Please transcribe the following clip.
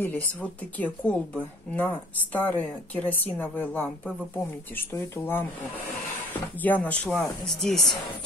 Есть вот такие колбы на старые керосиновые лампы. Вы помните, что эту лампу я нашла здесь.